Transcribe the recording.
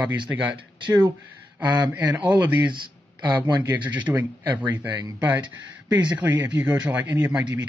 Obviously got two, and all of these 1 gigs are just doing everything. But basically, if you go to like any of my